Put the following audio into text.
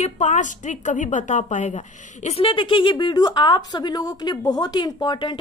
ये 5 ट्रिक कभी बता पाएगा। इसलिए देखिए ये वीडियो आप सभी लोगों के लिए बहुत ही इंपॉर्टेंट।